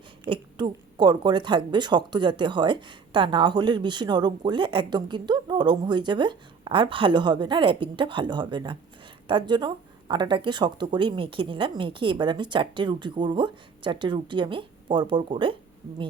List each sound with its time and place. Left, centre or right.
0.3 s speech: centre